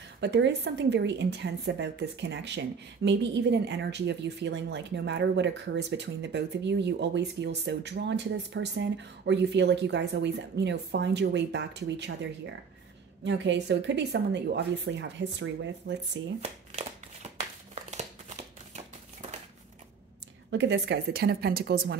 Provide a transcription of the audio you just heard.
But there is something very intense about this connection. Maybe even an energy of you feeling like no matter what occurs between the both of you, you always feel so drawn to this person, or you feel like you guys always, you know, find your way back to each other here. Okay, so it could be someone that you obviously have history with. Let's see. Look at this, guys. The Ten of Pentacles, One